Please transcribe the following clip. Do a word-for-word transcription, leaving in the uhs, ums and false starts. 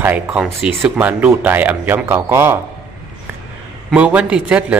ไผ่ของสีซึกมันลู่ตายอ่ำย้อมเก่าก็ เมื่อวันที่เจ็ดเดือน